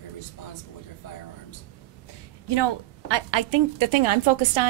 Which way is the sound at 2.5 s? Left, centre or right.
Right.